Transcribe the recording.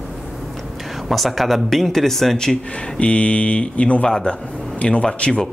Uma sacada bem interessante e inovativa.